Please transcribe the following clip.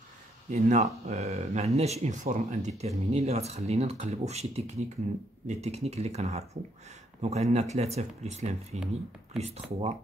لأن ما عندناش une forme indéterminée اللي غتخلينا نقلبوا في شي تكنيك من les techniques اللي كنعرفوا. Donc عندنا 3 plus l'infini plus 3.